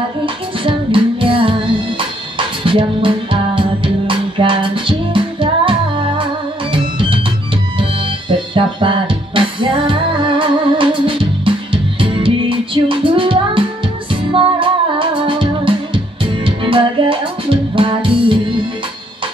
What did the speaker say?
Bagi insan dunia yang mengagungkan cinta, betapa nikmatnya dicumbu asmara, bagai embun pagi.